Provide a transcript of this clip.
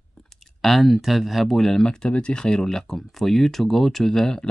أن تذهبوا إلى المكتبة خير لكم. For you to go to the